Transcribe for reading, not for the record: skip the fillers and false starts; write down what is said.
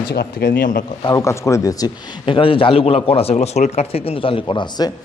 কাঠ থেকে নিয়ে আমরা কারো কাজ করে দিয়েছি। এখানে যে জালিগুলো করা আছে এগুলো সলিড কাঠ থেকে কিন্তু জালি করা আছে।